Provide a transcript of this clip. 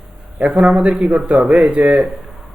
এখন আমাদের কি করতে হবে, এই যে